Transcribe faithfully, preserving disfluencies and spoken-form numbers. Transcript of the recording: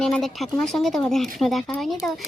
আমাদের ঠাকুমার সঙ্গে তোমাদের এখনো দেখা হয়নি, তো।